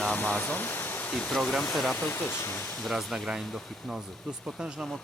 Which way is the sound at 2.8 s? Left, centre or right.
Centre.